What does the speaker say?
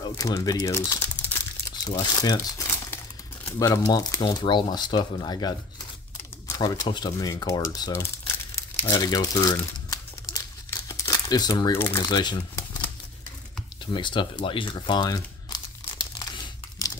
Upcoming videos. So I spent about a month going through all my stuff, and I got probably close to a million cards. So I got to go through and do some reorganization to make stuff a lot easier to find.